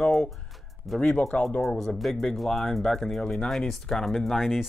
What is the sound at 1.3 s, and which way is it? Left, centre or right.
Speech, left.